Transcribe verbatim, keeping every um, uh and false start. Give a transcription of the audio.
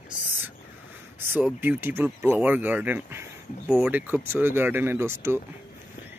So beautiful flower garden, बहुत ही खूबसूरत garden है दोस्तों।